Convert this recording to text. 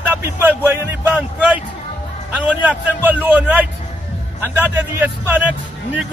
Of people going in the bank, right? And when you ask them for loan, right? And that is the Hispanics, Negro.